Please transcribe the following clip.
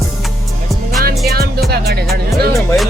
આમ આમ ડોકા કાઢે જાણે.